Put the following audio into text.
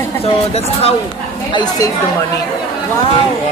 So that's how I save the money. Wow.